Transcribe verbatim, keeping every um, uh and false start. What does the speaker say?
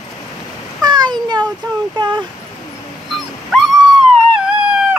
I know, Tonka.